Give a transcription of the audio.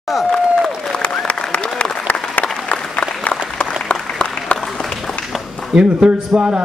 In the third spot,